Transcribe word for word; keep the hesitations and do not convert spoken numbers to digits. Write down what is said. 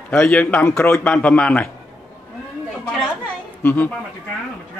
ហើយយើងដាំក្រូចបានប្រមាណហើយ ច្រើនហើយ បានមួយចការមួយច